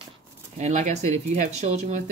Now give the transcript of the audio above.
And like I said, if you have children with